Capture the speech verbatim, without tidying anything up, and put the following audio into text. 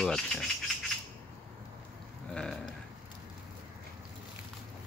것 같아요. 예.